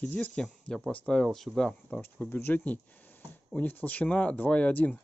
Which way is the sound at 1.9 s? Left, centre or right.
Left.